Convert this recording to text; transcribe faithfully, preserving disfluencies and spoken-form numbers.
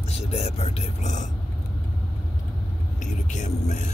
It's your dad birthday vlog. You the cameraman.